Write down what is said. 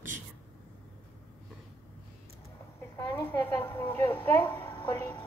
Sekarang ni saya akan tunjukkan kualiti.